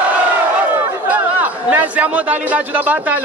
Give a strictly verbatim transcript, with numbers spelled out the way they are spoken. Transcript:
Mas é a modalidade da batalha.